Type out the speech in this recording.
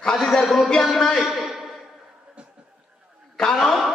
খাদিজার কোনো জ্ঞান নাই, কারণ।